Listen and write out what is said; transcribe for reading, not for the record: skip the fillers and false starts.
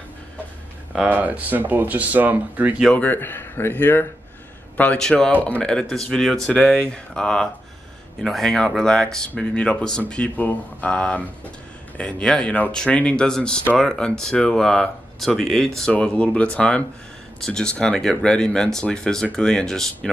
It's simple, just some Greek yogurt right here. Probably chill out. I'm gonna edit this video today. Hang out, relax, maybe meet up with some people. And yeah, training doesn't start until the 8th, so I have a little bit of time to just kind of get ready mentally, physically, and just,